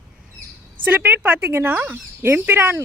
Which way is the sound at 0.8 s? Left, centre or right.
Right.